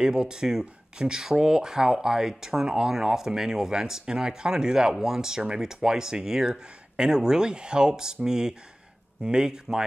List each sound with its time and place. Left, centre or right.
0.0 s speech: centre